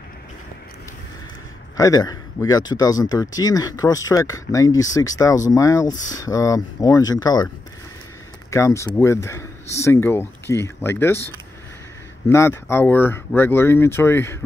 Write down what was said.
Hi there, we got 2013 Crosstrek, 96,000 miles, orange in color. Comes with single key like this. Not our regular inventory.